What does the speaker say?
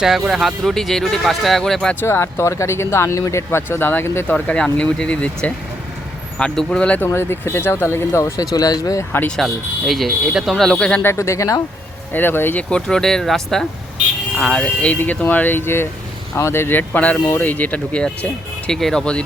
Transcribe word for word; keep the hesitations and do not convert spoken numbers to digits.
টাকা করে হাত রুটি, যেই রুটি পাঁচ টাকা করে পাচ্ছ। আর তরকারি কিন্তু আনলিমিটেড পাচ্ছ, দাদা কিন্তু এই তরকারি আনলিমিটেডই দিচ্ছে। আর দুপুরবেলায় তোমরা যদি খেতে চাও তাহলে কিন্তু অবশ্যই চলে আসবে হারিশাল। এই যে এটা তোমরা লোকেশানটা একটু দেখে নাও। এই দেখো, এই যে কোর্ট রোডের রাস্তা, আর এইদিকে তোমার এই যে আমাদের রেড পাড়ার মোড়, এই যে এটা ঢুকে যাচ্ছে ঠিক এর অপোজিট।